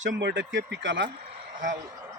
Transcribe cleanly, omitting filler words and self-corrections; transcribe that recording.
100% पिकाला हा.